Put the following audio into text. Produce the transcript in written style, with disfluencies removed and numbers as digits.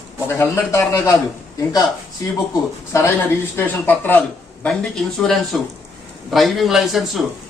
ఒక హెల్మెట్ ధారణే కాదు, ఇంకా సి బుక్, సరైన రిజిస్ట్రేషన్ పత్రాలు, బండికి insurance, driving licence.